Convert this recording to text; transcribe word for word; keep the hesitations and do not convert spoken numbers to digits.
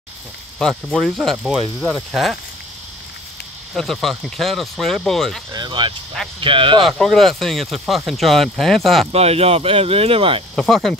Fuck, what is that, boys? Is that a cat? That's a fucking cat, I swear, boys. Yeah, mate. Cat, Fuck, look at that thing. It's a fucking giant panther. Bloody giant panther, isn't it, mate? It's a fucking